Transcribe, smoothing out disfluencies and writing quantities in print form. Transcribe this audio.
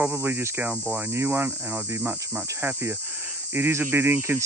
Probably just go and buy a new one and I'd be much, much happier. It is a bit inconsistent.